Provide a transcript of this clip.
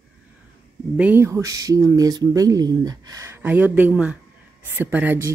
Bem roxinho mesmo, bem linda. Aí eu dei uma separadinha.